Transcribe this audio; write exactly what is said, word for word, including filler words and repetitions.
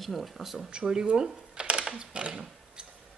Not. Achso, Entschuldigung. Das brauche ich noch.